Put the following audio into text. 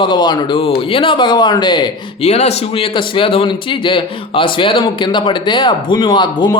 భగవానుడు. ఈయన భగవానుడే. ఈయన శివుని యొక్క స్వేదము నుంచి ఆ స్వేదము కింద పడితే ఆ భూమా.